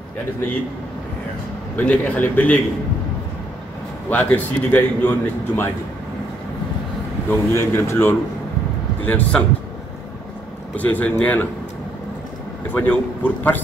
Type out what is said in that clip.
Yaa def na it ba nekk ay xale ba léegi waa kër Sidi Gaye ñoo ne ci jumaa ji. Donc ñu leen gërëm ci loolu, di leen sant. Ousseynou Sène nee na dafa ñëw pour.